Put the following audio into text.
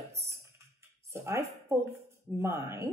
So I fold mine.